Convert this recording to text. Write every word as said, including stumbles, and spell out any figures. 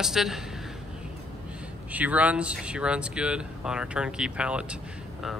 Tested. She runs, she runs good on our turnkey pallet. Um,